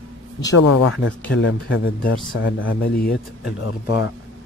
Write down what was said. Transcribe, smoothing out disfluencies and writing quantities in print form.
إن شاء الله راح نتكلم في هذا الدرس عن عملية الإرضاع.